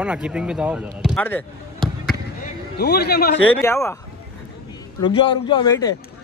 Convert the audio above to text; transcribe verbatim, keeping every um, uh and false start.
ना कीपिंग भी तो आओ, मार दे दूर से मार। ये भी क्या हुआ? रुक जाओ रुक जाओ, बैठे।